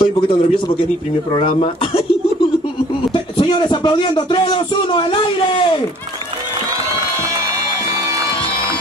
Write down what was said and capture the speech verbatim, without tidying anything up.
Estoy un poquito nervioso porque es mi primer programa. Señores, aplaudiendo. tres, dos, uno, al aire.